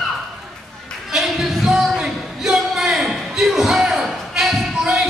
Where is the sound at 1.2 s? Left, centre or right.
Centre.